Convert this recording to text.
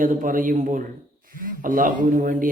അത് പറയുമ്പോൾ അള്ളാഹുവിന് വേണ്ടി.